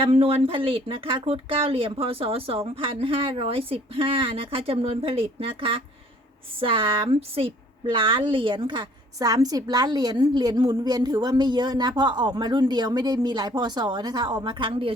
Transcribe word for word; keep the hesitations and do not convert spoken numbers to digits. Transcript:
จำนวนผลิตนะคะ ครุฑเก้าเหลี่ยมพศ สองพันห้าร้อยสิบห้า นะคะจำนวนผลิตนะคะ สามสิบ ล้านเหรียญค่ะ สามสิบ ล้านเหรียญเหรียญหมุนเวียนถือว่าไม่เยอะนะ เพราะออกมารุ่นเดียวไม่ได้มีหลายพศนะคะ ออกมาครั้งเดียว